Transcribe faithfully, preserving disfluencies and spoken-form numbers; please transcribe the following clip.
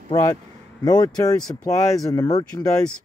Brought military supplies and the merchandise.